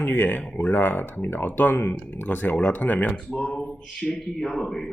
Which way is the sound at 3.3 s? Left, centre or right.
Centre.